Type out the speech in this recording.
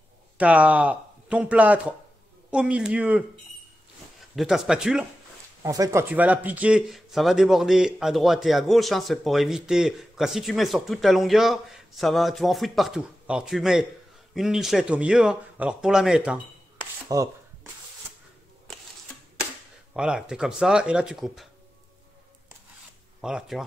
Tu as ton plâtre au milieu de ta spatule. En fait, quand tu vas l'appliquer, ça va déborder à droite et à gauche. Hein, c'est pour éviter... Quand si tu mets sur toute la longueur, tu vas en foutre partout. Alors, tu mets une nichette au milieu. Hein. Alors, pour la mettre, hein, hop. Voilà, t'es comme ça, et là, tu coupes. Voilà, tu vois.